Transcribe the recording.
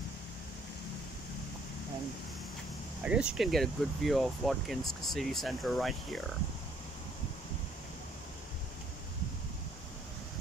And I guess you can get a good view of Votkinsk city center right here.